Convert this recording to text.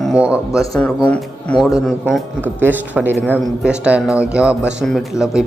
பஸ்ஸுன்னு இருக்கும், மோடுன்னு இருக்கும். இங்கே பேஸ்ட் பண்ணிடுங்க. பேஸ்ட்டாக என்ன, ஓகேவா? பஸ் லிமிட்டில் போய்.